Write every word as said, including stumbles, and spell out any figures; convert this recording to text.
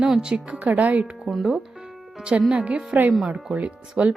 ಒಂದು ಚಿಕ್ಕ ಕಡಾಯಿ ಇಟ್ಕೊಂಡು ಚೆನ್ನಾಗಿ ಫ್ರೈ ಮಾಡ್ಕೊಳ್ಳಿ. ಸ್ವಲ್ಪ.